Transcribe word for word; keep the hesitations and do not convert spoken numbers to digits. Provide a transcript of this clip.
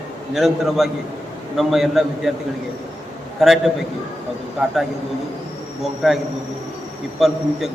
ನಿರಂತರವಾಗಿ ನಮ್ಮ ಎಲ್ಲ ವಿದ್ಯಾರ್ಥಿಗಳಿಗೆ ಕರಾಟೆ ಬಗ್ಗೆ, ಅದು ಕಾಟ ಆಗಿರ್ಬೋದು, ಬೊಂಕ ಆಗಿರ್ಬೋದು, ಇಪ್ಪನ್ ಕುಮಿತೆ.